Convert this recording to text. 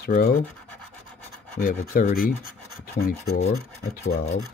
Row, we have a 30, a 24, a 12.